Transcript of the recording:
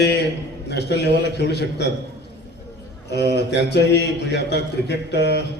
National लेवलला खेळू शकतात. त्यांचंही म्हणजे आता क्रिकेट.